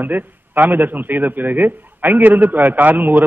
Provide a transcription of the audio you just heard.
வந்து சாமி தரிசனம் செய்த பிறகு அங்கிருந்து காரில் மூவர்.